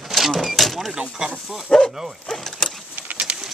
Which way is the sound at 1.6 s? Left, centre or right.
Centre.